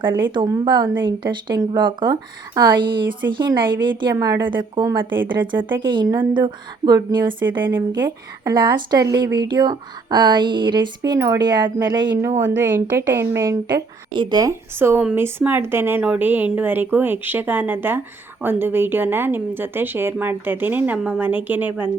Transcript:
ಅಲ್ಲಿ ತುಂಬ ಒಂದು ಇಂಟ್ರೆಸ್ಟಿಂಗ್ ವ್ಲಾಗು. ಈ ಸಿಹಿ ನೈವೇದ್ಯ ಮಾಡೋದಕ್ಕೂ ಮತ್ತು ಇದರ ಜೊತೆಗೆ ಇನ್ನೊಂದು ಗುಡ್ ನ್ಯೂಸ್ ಇದೆ ನಿಮಗೆ. ಲಾಸ್ಟಲ್ಲಿ ವಿಡಿಯೋ ಈ ರೆಸಿಪಿ ನೋಡಿ ಆದಮೇಲೆ ಇನ್ನೂ ಒಂದು ಎಂಟರ್ಟೈನ್ಮೆಂಟ್ ಇದೆ. ಸೊ ಮಿಸ್ ಮಾಡ್ದೇನೆ ನೋಡಿ ಎಂಡ್ವರೆಗೂ. ಯಕ್ಷಗಾನದ ಒಂದು ವಿಡಿಯೋನ ನಿಮ್ಮ ಜೊತೆ ಶೇರ್ ಮಾಡ್ತಾಯಿದ್ದೀನಿ. ನಮ್ಮ ಮನೆಗೇ ಬಂದು.